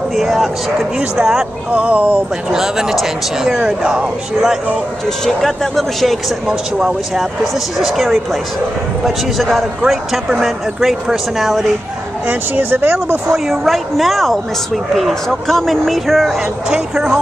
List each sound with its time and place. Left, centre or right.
0.1 s speech: centre
1.7 s speech: right
2.5 s speech: centre
5.2 s speech: centre
7.8 s speech: centre
12.3 s speech: right
13.3 s speech: centre
16.7 s speech: centre